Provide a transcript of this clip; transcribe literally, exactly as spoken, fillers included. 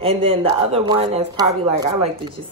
And then the other one that's probably like, I like to just